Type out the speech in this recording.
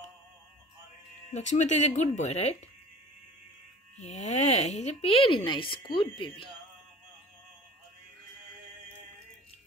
Lakshmati is a good boy, right? Yeah, he's a very nice, good baby.